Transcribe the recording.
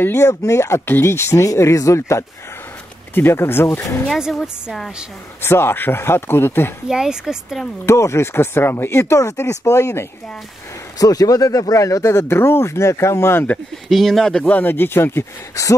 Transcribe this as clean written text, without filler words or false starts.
Великолепный, отличный результат. Тебя как зовут? Меня зовут Саша. Саша, откуда ты? Я из Костромы. Тоже из Костромы. И тоже 3,5? Да. Слушайте, вот это правильно, вот это дружная команда. И не надо, главное, девчонки,